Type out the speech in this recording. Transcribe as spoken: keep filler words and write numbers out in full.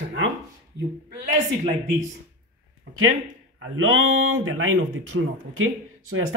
Now you place it like this, okay, along the line of the true north, okay? So you're